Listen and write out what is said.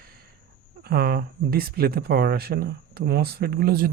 ডিসপ্লেতে পাওয়ার আসে না। তো মসফেটগুলো যদি